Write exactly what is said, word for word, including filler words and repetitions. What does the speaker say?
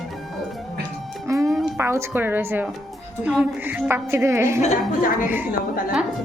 উম, pouch করে রয়েছে ও, puppy দেবে। দেখো জায়গায় রেখে নেবো তাহলে।